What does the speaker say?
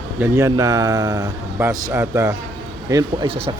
Ganyan na bus at ngayon po ay sasakyan.